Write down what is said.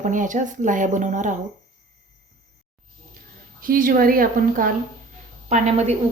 आपण याच्या लाह्या बनवणार आहोत. ही ज्वारी आपण काल पाण्यामध्ये.